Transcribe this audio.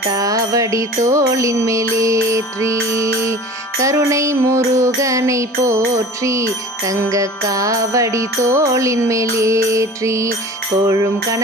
காவடி தோளின் மேலேற்றி. கருணை முருகனை போற்றி தங்க காவடி தோளின் மேலேற்றி. கோழும்.